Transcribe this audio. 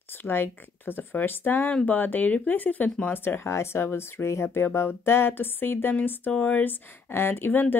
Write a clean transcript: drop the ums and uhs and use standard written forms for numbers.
like it was the first time, but they replaced it with Monster High, so I was really happy about that, to see them in stores. And even